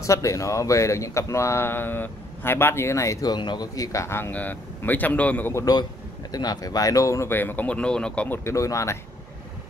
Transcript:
Suất để nó về được những cặp loa hai bát như thế này thường nó có khi cả hàng mấy trăm đôi mà có một đôi, tức là phải vài lô nó về mà có một lô nó có một cái đôi loa này.